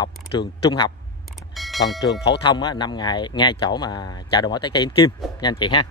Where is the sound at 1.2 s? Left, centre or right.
Centre.